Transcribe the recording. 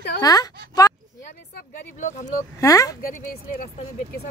हाँ? यहाँ पे सब गरीब लोग, हम लोग बहुत गरीब है, इसलिए रास्ता में बैठ के सब।